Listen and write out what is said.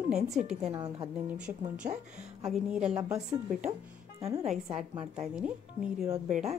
ನೆನೆಸಿಟ್ಟಿದ್ದೆ ನಾನು ಒಂದು 15 ನಿಮಿಷಕ್ಕೆ ಮುಂಚೆ. ಹಾಗೆ ನೀರೆಲ್ಲ ಬಸಿದ್ಬಿಟ್ಟು ನಾನು ರೈಸ್ ಆ್ಯಡ್ ಮಾಡ್ತಾಯಿದ್ದೀನಿ. ನೀರಿರೋದು ಬೇಡ.